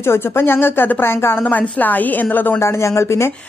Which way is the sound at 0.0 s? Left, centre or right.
Left.